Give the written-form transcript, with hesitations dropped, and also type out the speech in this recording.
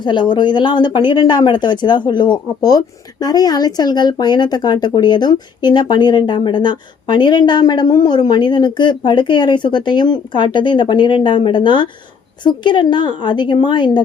செலவு வரும். இதெல்லாம் வந்து 12ஆம் இடத்தை வச்சு தான் சொல்லுவோம். அப்போது நிறைய அலைச்சல்கள், பயணத்தை காட்டக்கூடியதும் இந்த 12ஆம் இடம் தான். 12ஆம் இடமும் ஒரு மனிதனுக்கு படுக்கை அறை சுகத்தையும் காட்டுது இந்த 12ஆம் இடம் தான். சுக்கிரன் தான் அதிகமாக இந்த